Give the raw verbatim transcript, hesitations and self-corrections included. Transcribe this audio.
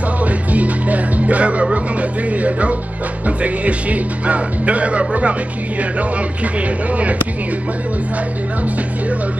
Yo, I got broke, I'm taking your dope. I'm taking your shit. Nah. Yo, I got broke, I'm kicking your door. I'm kicking your door. I'm kicking your Money was high, then I'm Shaquille.